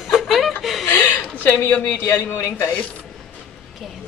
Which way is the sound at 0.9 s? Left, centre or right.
Left.